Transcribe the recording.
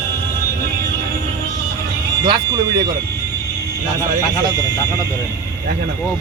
Glass খুলে video করেন। টাকাটা ধরেন, টাকাটা ধরেন। ও।